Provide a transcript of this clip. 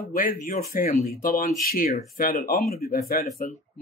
With your family، طبعا share فعل الأمر بيبقى فعل في.